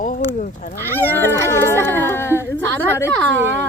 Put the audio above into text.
어우, 잘하네. 잘한다.